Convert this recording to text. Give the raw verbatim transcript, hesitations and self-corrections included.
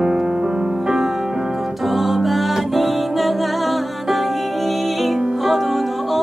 言葉にならないほどの。